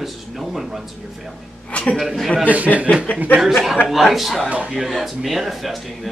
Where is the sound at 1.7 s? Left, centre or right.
Left.